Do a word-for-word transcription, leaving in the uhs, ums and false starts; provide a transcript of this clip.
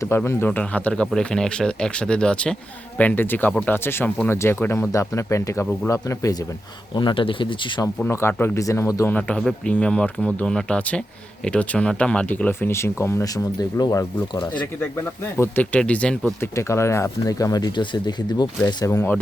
পারবেন। দুটোটার হাতার কাপড় এখানে একসাথে একসাথে দেওয়া আছে। প্যান্টের যে কাপড়টা আছে, সম্পূর্ণ জ্যাকেটের মধ্যে আপনারা প্যান্টের কাপড়গুলো আপনারা পেয়ে যাবেন। ওনাটা দেখে দিচ্ছি, সম্পূর্ণ কাটওয়ার্ক ডিজাইনের মধ্যে ওনাটা হবে, প্রিমিয়াম ওয়ার্কের মধ্যে ওনাটা আছে। এটা হচ্ছে ওনাটা, multi colour finishing কম্বিনেশনের মধ্যে এগুলো ওয়ার্কগুলো করা আছে। এটা কি দেখবেন আপনি? প্রত্যেকটা ডিজাইন, প্রত্যেকটা কালারে আপনাদেরকে আমরা ডিটেলসে দেখে দিব প্রাইস এবং অর্ডার।